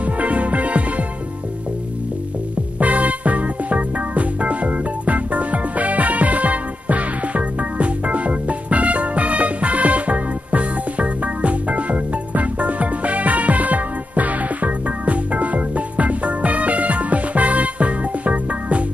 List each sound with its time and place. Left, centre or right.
0.0 s music: right
2.8 s music: right